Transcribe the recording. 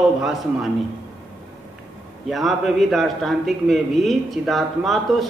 भासमाने। यहाँ पे भी दार्ष्टान्तिक में भी चिदात्मा तो